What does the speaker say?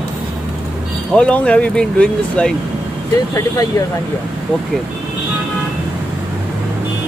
How long have you been doing this line? Since 35 years I'm here. Okay.